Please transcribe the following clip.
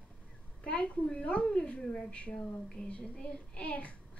Kijk hoe lang de vuurwerkshow ook is. Het is echt